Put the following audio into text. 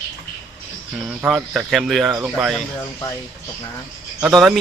พลาดจากแคมเรือลงไป จากแคมเรือลงไปตกน้ำ แล้วตอนนั้นมี